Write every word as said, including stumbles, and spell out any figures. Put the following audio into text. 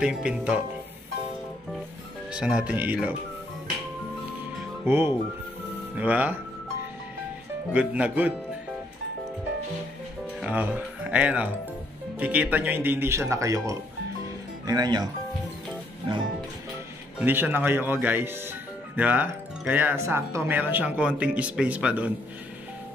Ito yung pinto. Buksan natin yung ilaw. Wow! Di ba? Good na good. Oh, ayan oh. Kikita nyo hindi, hindi siya nakayuko. Tingnan nyo. No. Hindi siya nakayuko, guys. Di ba? Kaya sakto, meron siyang konting space pa doon.